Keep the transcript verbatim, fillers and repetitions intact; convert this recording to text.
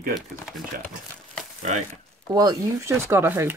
Good, because it's been checked, right? Well, you've just got to hope.